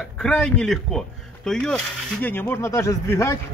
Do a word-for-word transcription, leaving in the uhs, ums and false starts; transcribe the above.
Крайне легко, то ее сиденье можно даже сдвигать.